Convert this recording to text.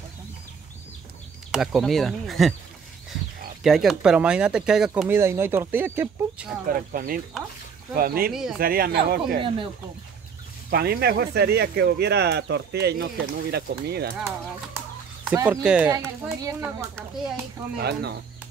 La comida. Que hay que, pero imagínate que haya comida y no hay tortilla, qué pucha. Pero para mí sería mejor que... Para mí mejor sería que hubiera tortilla y no que no hubiera comida. Sí, porque... Una aguacatilla ahí come. Ah, no.